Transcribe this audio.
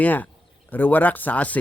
เนี่ย หรือว่ารักษาศี